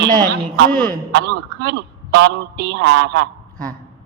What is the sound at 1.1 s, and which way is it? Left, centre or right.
A man's voice, right.